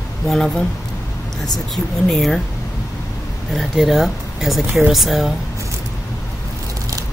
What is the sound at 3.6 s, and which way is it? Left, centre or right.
Speech, centre.